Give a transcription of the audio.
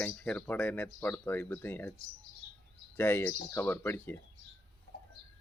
કંઈ ફેર પડે ને પડતો એ બધું આજ જાય એટલે ખબર પડશે.